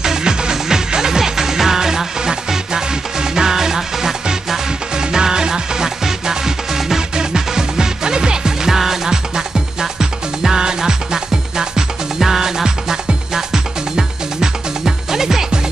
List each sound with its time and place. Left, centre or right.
0.0 s music: right